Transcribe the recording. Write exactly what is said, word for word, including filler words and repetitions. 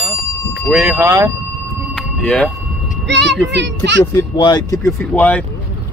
Way high. Yeah. Keep your feet, keep your feet wide. Keep your feet wide.